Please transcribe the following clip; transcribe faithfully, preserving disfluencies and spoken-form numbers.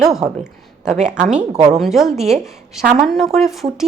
হবে। তবে আমি গরম জল দিয়ে সামান্য করে ফুটিয়ে।